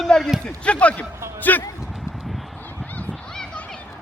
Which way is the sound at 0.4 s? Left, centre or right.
Centre.